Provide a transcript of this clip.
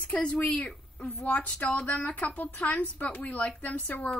Because we've watched all of them a couple times, but we like them, so we're